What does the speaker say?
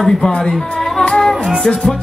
Everybody, just put.